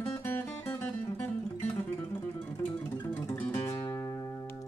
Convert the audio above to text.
(no speech)